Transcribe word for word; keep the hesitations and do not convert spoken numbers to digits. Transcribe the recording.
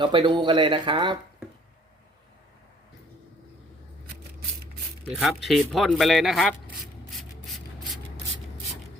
เราไปดูกันเลยนะครับ นี่ครับ ฉีดพ่นไปเลยนะครับ